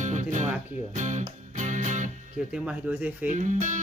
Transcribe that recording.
Continuar aqui, ó. Aqui eu tenho mais dois efeitos.